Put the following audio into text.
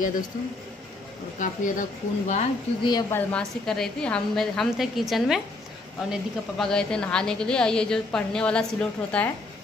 दोस्तों, और काफ़ी ज़्यादा खून बहा क्योंकि ये बदमाशी कर रही थी। हम थे किचन में और निधि का पापा गए थे नहाने के लिए। और ये जो पढ़ने वाला सिलोट होता है।